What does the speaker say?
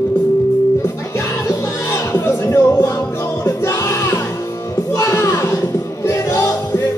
I gotta laugh, 'cause I know I'm gonna die. Why? Get up.